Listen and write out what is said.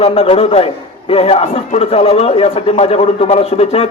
घडवत आहे. हे हे असंच पुढे चालावं यासाठी माझ्याकडून तुम्हाला शुभेच्छा आहेत.